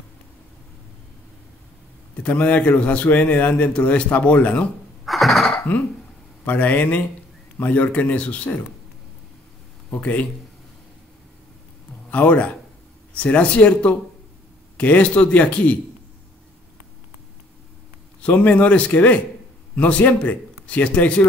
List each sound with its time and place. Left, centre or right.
2.2 s a man's voice: left
5.0 s a sound: centre
6.4 s a man's voice: left
9.8 s speech: left
12.1 s a man's voice: left
18.2 s a man's voice: left